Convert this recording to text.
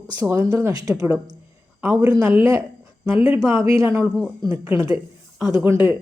സ്വാതന്ത്ര്യം നഷ്ടപ്പെടും. ആ ഒരു നല്ലൊരു ഭാവിയിലാണ് അവളിപ്പോൾ നിൽക്കുന്നത്. അതുകൊണ്ട്.